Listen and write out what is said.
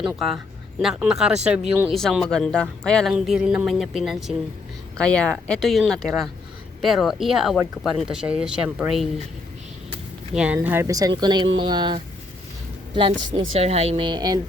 Ano ka, naka-reserve yung isang maganda. Kaya lang hindi rin naman niya pinansin. Kaya ito yung natira. Pero ia-award ko pa rin to siya, syempre. Yan, harvestan ko na yung mga plants ni Sir Jaime. And